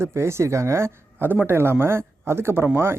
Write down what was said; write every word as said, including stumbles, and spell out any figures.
பேசியிருக்காங்க. அது மட்டும் இல்லாமல் அதுக்கப்புறமா.